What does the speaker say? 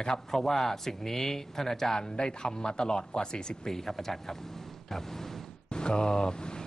นะครับ เพราะว่าสิ่งนี้ท่านอาจารย์ได้ทำมาตลอดกว่า 40 ปีครับอาจารย์ครับ ครับ ก็